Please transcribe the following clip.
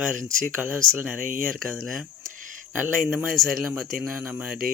இருந்துச்சு. கலர்ஸ்லாம் நிறைய இருக்குது அதில். நல்லா இந்த மாதிரி சாரீலாம் பார்த்திங்கன்னா நம்ம.